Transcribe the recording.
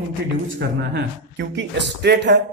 Introduce करना है, क्योंकि स्ट्रेट है।